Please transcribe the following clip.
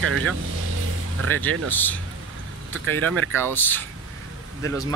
Carulla, rellenos. Toca ir a mercados de los